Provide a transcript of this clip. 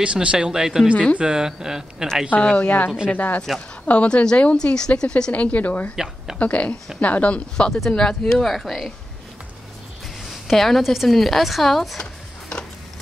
Vis en een zeehond eet, dan is dit een eitje. Oh ja, inderdaad. Ja. Oh, want een zeehond die slikt een vis in één keer door. Ja. Oké, nou dan valt dit inderdaad heel erg mee. Oké, Arnoud heeft hem er nu uitgehaald.